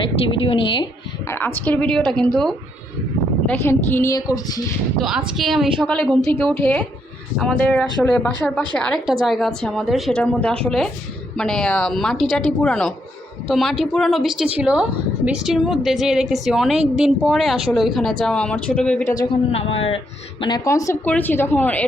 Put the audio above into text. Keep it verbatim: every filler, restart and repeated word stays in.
একটি ভিডিও নিয়ে। আর আজকের ভিডিওটা কিন্তু দেখেন কি নিয়ে করছি। তো আজকে আমি সকালে ঘুম থেকে উঠে আমাদের আসলে বাসার পাশে আরেকটা জায়গা আছে আমাদের, সেটার মধ্যে আসলে মানে মাটি টাটি পুরানো, তো মাটি পুরানো বৃষ্টি ছিল, বৃষ্টির মধ্যে যেয়ে দেখতেছি অনেক দিন পরে আসলে ওইখানে যাওয়া। আমার ছোটো বেবিটা যখন আমার মানে কনসেপ্ট করেছি তখন।